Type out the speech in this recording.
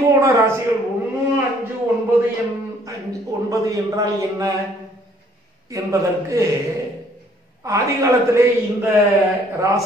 திரிகோண ராசிகள் 1, 5, 9 5 9 என்றால் என்ன என்பதற்கு ஆதி காலத்திலே இந்த ராசி.